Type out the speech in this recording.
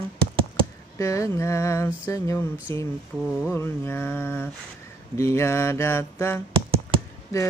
dengan senyum simpulnya. Dia datang.